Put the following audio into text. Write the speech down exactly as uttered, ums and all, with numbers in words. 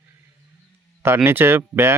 তার নিচে ব্যাংক।